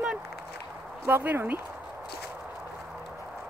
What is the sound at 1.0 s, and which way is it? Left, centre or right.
Speech, right.